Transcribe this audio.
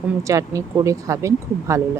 চাটনি করে খাবেন, খুব ভালো লাগে।